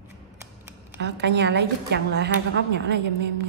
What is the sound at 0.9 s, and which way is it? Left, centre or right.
A woman's voice, right.